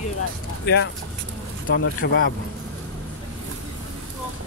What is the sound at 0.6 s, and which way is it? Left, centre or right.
Speech, left.